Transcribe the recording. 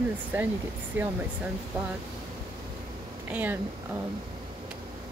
In the sun, you get to see all my sunspots. And